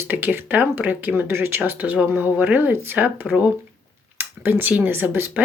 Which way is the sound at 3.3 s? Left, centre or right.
Centre.